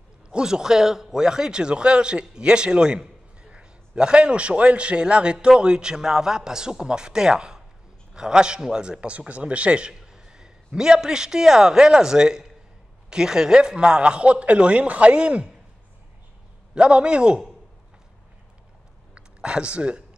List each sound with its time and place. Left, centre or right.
0.3 s a man's voice: centre
16.7 s a man's voice: right
19.1 s speech: right